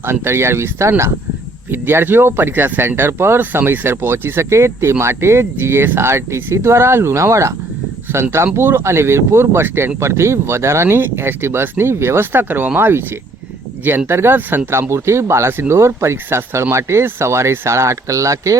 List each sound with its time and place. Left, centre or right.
0.0 s speech: right
14.1 s speech: right